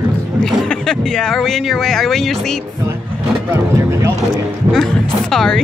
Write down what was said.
Yeah, are we in your way? Are we in your seats? No, right over there, man. Y'all Sorry.